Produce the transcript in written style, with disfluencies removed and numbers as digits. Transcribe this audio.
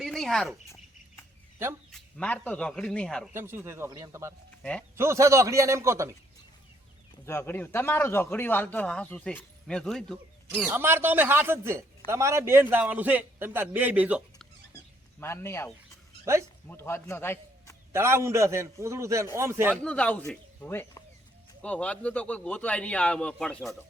નહીં હારું. કેમ? માર તો ઝોકડી નહીં હારું. કેમ, શું છે ચોકડી એમ તમારે? હે? શું છે ચોકડી એમ કહો તમે. ઝોકડી તમારું ઝોકડી હાલ તો હાસુ છે, મેં જોયું તું. અમારે તો અમે હાથ જ છે. તમારે બેન જવાનું છે, તમે તાર બે બેજો. માર નહીં આવું. બસ. હું તો હોદ નો થાય. તળાવ ઊંડો છે ને પૂંછડું છે ને ઓમ છે ને. હોદનું જ આવું છે. હવે કોઈ હોદનું તો કોઈ ગોતવાય નહીં આવે પડશો તો.